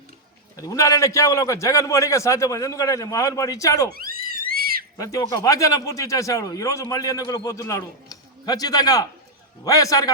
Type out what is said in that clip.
అది ఉండాలంటే కేవలం ఒక జగన్మోహన్కే సాధ్యమైంది. ఎందుకంటే ఆయన మహానుభావుడు ఇచ్చాడు, ప్రతి ఒక్క వాగ్దానం పూర్తి చేశాడు. ఈరోజు మళ్ళీ ఎన్నికలు పోతున్నాడు. ఖచ్చితంగా వైఎస్ఆర్.